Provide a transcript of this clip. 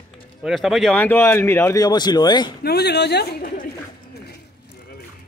Bueno, estamos llevando al mirador de Yomo Siloé. ¿No hemos llegado ya?